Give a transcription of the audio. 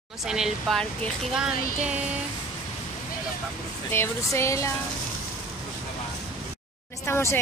Estamos en el parque gigante de Bruselas. Estamos.